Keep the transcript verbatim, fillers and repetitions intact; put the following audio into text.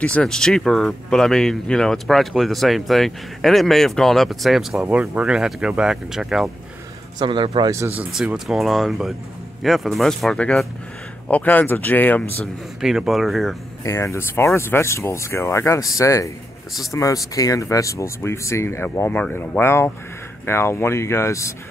cents cheaper, but I mean, you know, it's practically the same thing. And it may have gone up at Sam's Club. We're, we're gonna have to go back and check out some of their prices and see what's going on. But yeah, for the most part, they got all kinds of jams and peanut butter here. And as far as vegetables go, I gotta say, this is the most canned vegetables we've seen at Walmart in a while. Now, one of you guys